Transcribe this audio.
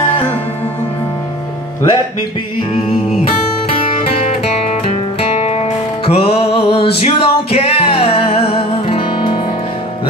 Let me be. 'Cause you don't care.